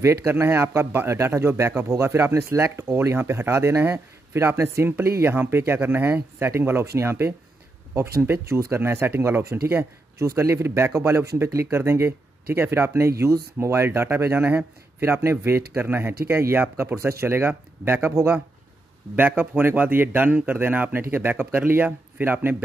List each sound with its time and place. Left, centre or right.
0.0 s speech: right